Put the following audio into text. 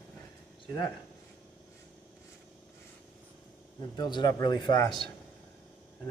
See that? It builds it up really fast. And